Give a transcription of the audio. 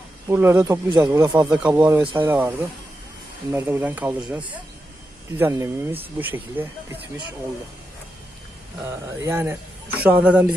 Buraları da toplayacağız. Burada fazla kablolar vesaire vardı. Bunları da buradan kaldıracağız. Düzenlememiz bu şekilde bitmiş oldu. Yani şu anda bizim